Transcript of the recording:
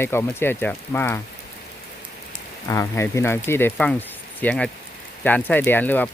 ก็มาเชียร์จะมา ให้พี่น้องที่ได้ฟังเสียงอาจารย์ชายแดนหรือว่า